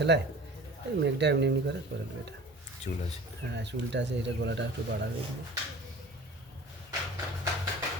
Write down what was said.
সেলাই এই মেঘটা এমনি এমনি করে করে নেবে এটা। চুল আছে। হ্যাঁ, চুলটা আছে, এটা গলাটা একটু বাড়াবে এদিকে।